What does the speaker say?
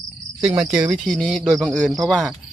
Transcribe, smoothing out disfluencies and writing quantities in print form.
ซึ่งมาเจอวิธีนี้โดยบังเอิญเพราะว่า